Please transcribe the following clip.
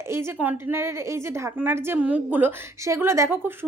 এই যে কন্টেনারের এই যে ঢাকনার যে মুখগুলো, সেগুলো দেখো খুব।